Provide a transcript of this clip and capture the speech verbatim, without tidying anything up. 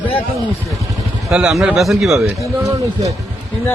তাহলে আপনারা বেচেন কিভাবে? কিনানো নিচে।